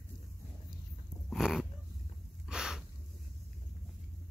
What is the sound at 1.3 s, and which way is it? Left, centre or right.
Dog, centre.